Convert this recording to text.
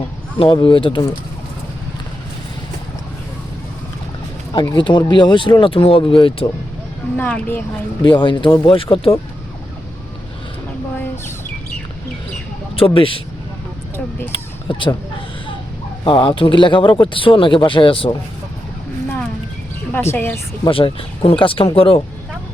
না অবিবাহিত তুমি? আগে কি তোমার বিয়ে হয়েছিল না তুমি অবিবাহিত? না, বিয়ে হয়নি। বিয়ে হয়নি। তোমার বয়স কত? আমার বয়স 24। 24। আচ্ছা, তুমি কি লেখাপড়া করতেছো নাকি বাসায় আছো? না, বাসায় আছি। বাসায়। কোনো কাজ কাম করো?